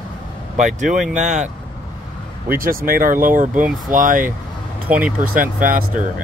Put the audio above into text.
By doing that, we just made our lower boom fly 20% faster.